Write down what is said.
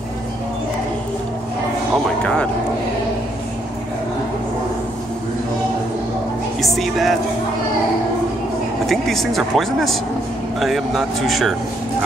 Oh my God. You see that? I think these things are poisonous. I am not too sure.